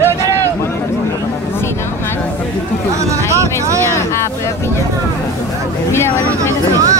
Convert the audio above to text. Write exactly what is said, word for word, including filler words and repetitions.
Sí, ¿no? Mal. Ahí me enseña a pegar piña. Mira, bueno, esto sí.